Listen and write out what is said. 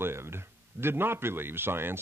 Lived, did not believe science.